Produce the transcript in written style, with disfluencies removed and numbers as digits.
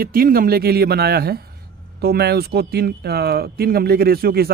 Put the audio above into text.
ये 3 गमले के लिए बनाया है, तो मैं उसको तीन गमले के रेशियो के हिसाब।